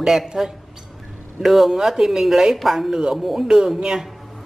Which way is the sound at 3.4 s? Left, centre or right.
Centre.